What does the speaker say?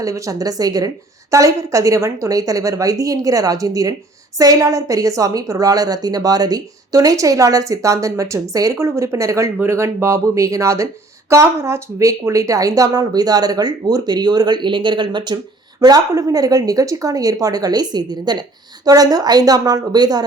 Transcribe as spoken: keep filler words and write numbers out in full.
தலைவர் சந்திரசேகரன், தலைவர் கதிரவன், துணைத் தலைவர் வைத்தி என்கிற ராஜேந்திரன், செயலாளர் பெரியசாமி, பொருளாளர் ரத்தின பாரதி, துணைச் செயலாளர் சித்தாந்தன் மற்றும் செயற்குழு உறுப்பினர்கள் முருகன், பாபு, மேகநாதன், காமராஜ், விவேக் உள்ளிட்ட ஐந்தாம் நாள் உபயதாரர்கள், ஊர் பெரியோர்கள், இளைஞர்கள் மற்றும் விழாக்குழுவினர்கள் நிகழ்ச்சிக்கான ஏற்பாடுகளை செய்திருந்தனர். தொடர்ந்து ஐந்தாம் நாள் உபயதாரர்.